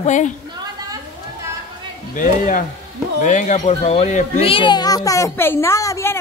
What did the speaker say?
Pues. Bella, venga por favor y explíqueme. Mire, hasta despeinada viene.